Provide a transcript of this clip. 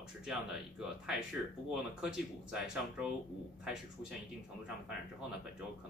持这样的一个态势。不过呢，科技股在上周五开始出现一定程度上的发展之后呢，本周可能。